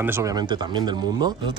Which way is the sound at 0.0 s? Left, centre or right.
Centre.